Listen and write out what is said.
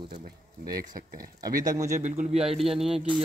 है भाई, देख सकते हैं। अभी तक मुझे बिल्कुल भी आइडिया नहीं है कि ये।